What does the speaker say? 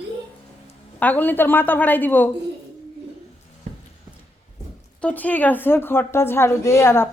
পাগল নি তোর মাথা ভাড়াই দিব। তো ঠিক আছে, ঘরটা ঝাড়ু দে আর।